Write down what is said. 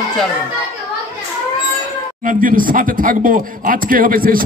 ব্যানার্জির সাথে থাকবো। আজকে হবে সেই।